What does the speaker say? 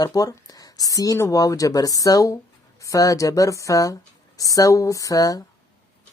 তারপর scene wow জবর সাউ, ফা জবর ফা, সাউফা।